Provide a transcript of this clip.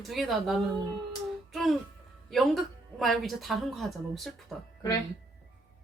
두 개 다 나는 좀 연극 말고 이제 다른 거 하자. 너무 슬프다. 그래.